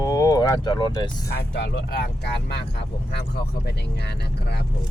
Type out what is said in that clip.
ลานจอดรถเลย การจอดรถอลังการมากครับผมห้ามเข้าไปในงานนะครับผม